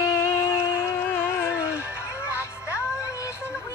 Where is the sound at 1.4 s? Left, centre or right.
Centre.